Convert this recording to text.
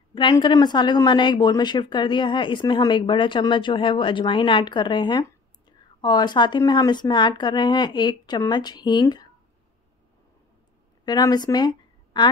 Grind करे मसाले को मैंने एक बोल में शिफ्ट कर दिया है। इसमें हम एक बड़ा चम्मच जो है वो अजवाइन ऐड कर रहे हैं और साथ ही में हम इसमें ऐड कर रहे हैं 1 चम्मच हींग। फिर हम इसमें ऐड